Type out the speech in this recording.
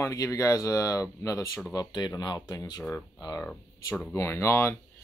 Wanted to give you guys another sort of update on how things are sort of going on.